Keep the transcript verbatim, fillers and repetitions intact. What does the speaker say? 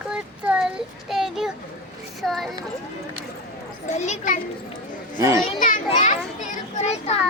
சொல் தெரியும் சொல்லி சொல்லி ம். திருக்குறள்.